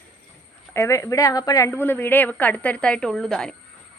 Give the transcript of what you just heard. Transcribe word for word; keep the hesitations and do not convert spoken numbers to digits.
ഇവിടെ ആകപ്പം രണ്ട് മൂന്ന് വീടേ ഇവർക്ക് അടുത്തടുത്തായിട്ടുള്ളൂ താനും.